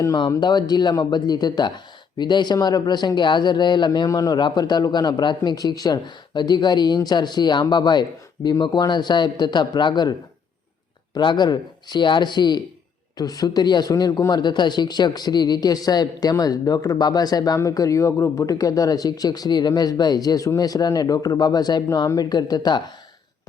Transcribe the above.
અમદાવાદ જિલ્લામાં બદલી થતા વિદાય સમારોહ પ્રસંગે હાજર રહેલા મહેમાનો રાપર તાલુકાના પ્રાથમિક શિક્ષણ અધિકારી ઇન્ચાર્જ શ્રી આંબાભાઈ બી મકવાણા સાહેબ તથા પ્રાગર શ્રી આરસી સુતરિયા સુનિલકુમાર તથા શિક્ષક શ્રી રીતેશ સાહેબ તેમજ ડૉક્ટર બાબા સાહેબ આંબેડકર યુવા ગ્રુપ ભૂટકિયા દ્વારા શિક્ષક શ્રી રમેશભાઈ જે સુમેસરાને ડૉક્ટર બાબા સાહેબનો આંબેડકર તથા.